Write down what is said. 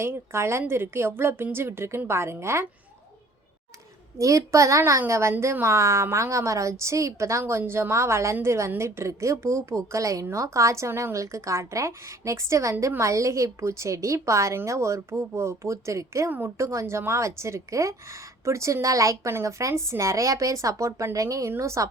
கலந்துருக்கு. எவ்வளோ பிஞ்சு விட்டுருக்குன்னு பாருங்கள். இப்போ தான் நாங்கள் வந்து மாங்காய் மரம் வச்சு இப்போ தான் கொஞ்சமாக வளர்ந்து வந்துட்டுருக்கு. பூ பூக்களை இன்னும் காய்ச்சோன்னே உங்களுக்கு காட்டுறேன். நெக்ஸ்ட்டு வந்து மல்லிகை பூ செடி பாருங்கள். ஒரு பூ பூத்துருக்கு, முட்டு கொஞ்சமாக வச்சுருக்கு. பிடிச்சிருந்தா லைக் பண்ணுங்கள் ஃப்ரெண்ட்ஸ். நிறையா பேர் சப்போர்ட் பண்ணுறீங்க, இன்னும்.